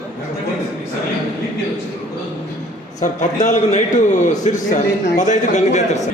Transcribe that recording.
Sir 14 night Sirsi sir, 15 Ganga Jatara sir.